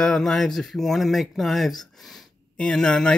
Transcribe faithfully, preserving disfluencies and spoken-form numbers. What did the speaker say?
uh, knives if you want to make knives, and uh, knife.